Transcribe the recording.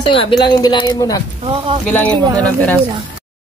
Nga, bilangin, bilangin mo na. Oo, bilangin mo ilang piraso.